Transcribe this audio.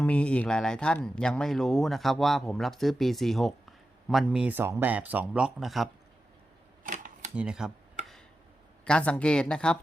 มีอีกหลาย ๆ ท่านยังไม่รู้นะครับว่าผมรับซื้อปี 46 มันมี 2 แบบ 2 บล็อกนะครับ นี่นะครับ การสังเกตนะครับ